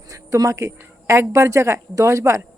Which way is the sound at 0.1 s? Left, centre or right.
Right.